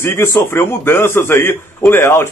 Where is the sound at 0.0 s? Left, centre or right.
Left.